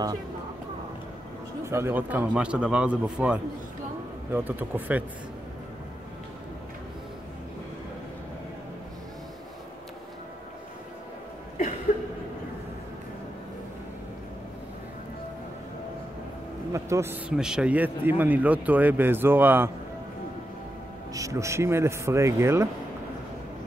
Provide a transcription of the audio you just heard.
אפשר לראות כאן ממש את הדבר הזה בפועל, לראות אותו קופץ. מטוס משייט, אם אני לא טועה, באזור ה-30,000 רגל.